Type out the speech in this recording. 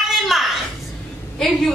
In mine. If you